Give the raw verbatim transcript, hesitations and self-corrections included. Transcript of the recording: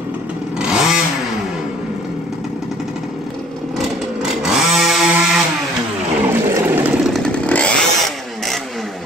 (no speech)